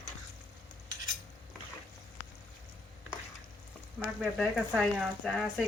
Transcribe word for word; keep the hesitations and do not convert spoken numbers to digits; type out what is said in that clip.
มักแบบใดก็ใส่เอาจ้าใส่